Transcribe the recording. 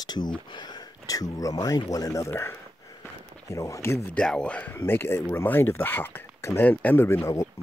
To remind one another, you know, give dawah, remind of the haqq, command amr bil.